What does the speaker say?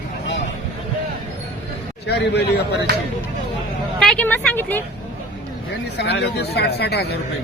चारी बैल व्यापाऱ्याची. काय किंमत सांगितली? यांनी सांगितले होते 60-60 हजार रुपये.